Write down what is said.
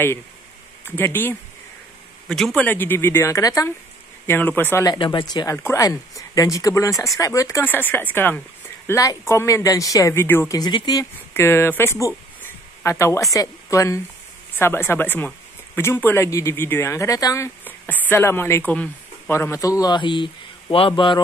Lain. Jadi, berjumpa lagi di video yang akan datang. Jangan lupa solat dan baca Al-Quran. Dan jika belum subscribe, boleh tekan subscribe sekarang. Like, komen dan share video King JDT ke Facebook atau WhatsApp tuan sahabat-sahabat semua. Berjumpa lagi di video yang akan datang. Assalamualaikum warahmatullahi wabarakatuh.